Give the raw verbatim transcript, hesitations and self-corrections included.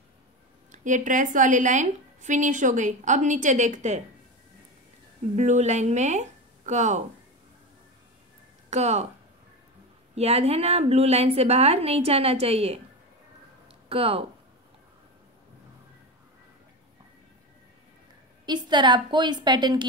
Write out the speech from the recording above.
ये ट्रेस वाली line finish हो गई। अब नीचे देखते हैं, ब्लू लाइन में कर्व, कर्व, याद है ना, ब्लू लाइन से बाहर नहीं जाना चाहिए, कर्व। इस तरह आपको इस पैटर्न की।